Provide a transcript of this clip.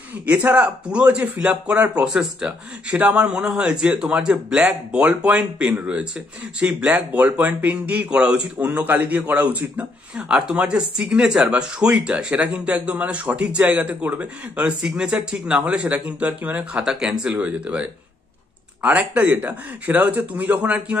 এছাড়া পুরো যে ফিল আপ করার প্রসেসটা, সেটা আমার মনে হয় যে তোমার যে ব্ল্যাক বল পয়েন্ট পেন রয়েছে, সেই ব্ল্যাক বল পয়েন্ট পেন দিয়েই করা উচিত, অন্য কালি দিয়ে করা উচিত না। আর তোমার যে সিগনেচার বা সইটা, সেটা কিন্তু একদম মানে সঠিক জায়গাতে করবে, কারণ সিগনেচার ঠিক না হলে সেটা কিন্তু আর কি মানে খাতা ক্যান্সেল হয়ে যেতে পারে। আর একটা যেটা, সেটা হচ্ছে তুমি যখন আর কি।